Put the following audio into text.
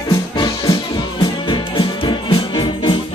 (no speech)